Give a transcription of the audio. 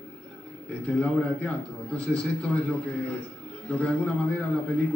En la obra de teatro. Entonces esto es lo que de alguna manera la película.